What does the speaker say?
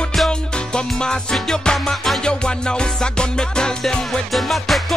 Down. Come mass with your bomber and your one house a gun. Me tell them where them a take.